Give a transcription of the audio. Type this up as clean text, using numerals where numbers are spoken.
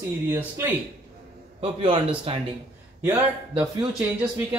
Seriously. Hope you are understanding. Here the few changes we can